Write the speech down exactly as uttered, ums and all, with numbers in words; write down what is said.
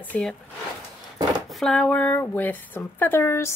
See it? Flower with some feathers.